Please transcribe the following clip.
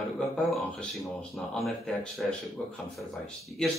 Oophou, aangesien ons na ander teksverse ook gaan verwys. Die eerste